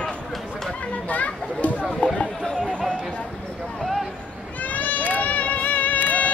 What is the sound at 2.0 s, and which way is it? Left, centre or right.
Speech, left.